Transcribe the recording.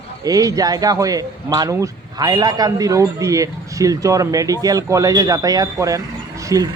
এই জায়গা হয়ে মানুষ হাইলাকান্দি রোড দিয়ে শিলচর মেডিকেল কলেজে যাতায়াত করেন।